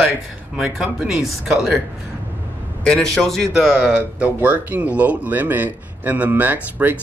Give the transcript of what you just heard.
Like my company's color. And it shows you the working load limit and the max brake.